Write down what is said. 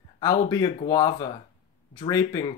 I'll be a guava, draping